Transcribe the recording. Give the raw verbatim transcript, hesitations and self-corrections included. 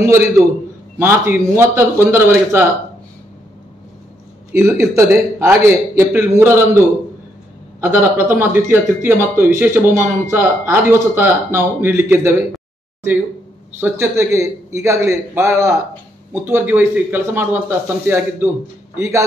ಮುಂದುವರಿದು ಮಾರ್ಚ್ ಮೂವತ್ತ ಒಂದರವರೆಗೆ ಸಹ ಇರ್ ಇರ್ತದೆ. ಹಾಗೆ ಏಪ್ರಿಲ್ ಮೂರರಂದು ಅದರ ಪ್ರಥಮ, ದ್ವಿತೀಯ, ತೃತೀಯ ಮತ್ತು ವಿಶೇಷ ಬಹುಮಾನವನ್ನು ಸಹ ಆ ದಿವಸ ಸಹ ನಾವು ನೀಡಲಿಕ್ಕಿದ್ದೇವೆ. ಸಂಸ್ಥೆಯು ಸ್ವಚ್ಛತೆಗೆ ಈಗಾಗಲೇ ಬಹಳ ಮುತುವರ್ಜಿ ವಹಿಸಿ ಕೆಲಸ ಮಾಡುವಂತಹ ಸಂಸ್ಥೆಯಾಗಿದ್ದು, ಈಗ.